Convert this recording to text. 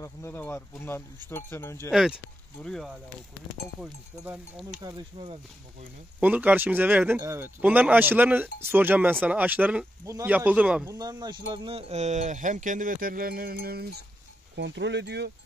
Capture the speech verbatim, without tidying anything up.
Tarafında da var. Bundan üç dört sene önce Evet. duruyor hala o koyun. O koyun işte. Ben Onur kardeşime vermiştim o koyunu. Onur kardeşimize verdin. Evet. Bunların aşılarını soracağım ben sana. Aşıların Bunların yapıldı mı abi? Bunların aşılarını e, hem kendi veterinerlerimiz kontrol ediyor.